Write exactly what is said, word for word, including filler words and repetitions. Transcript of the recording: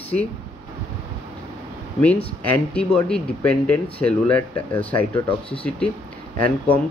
C means antibody dependent cellular cytotoxicity and com.